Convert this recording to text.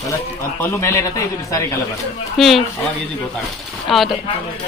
ಅದು ಪಲ್ಲು ಮೇಲೆ ಇರುತ್ತೆ, ಇದು ಸಾರಿ ಕಲರ್ ಬರುತ್ತೆ. ಅವಾಗ ಈಸಿ ಗೊತ್ತಾಗುತ್ತೆ. ಹೌದು.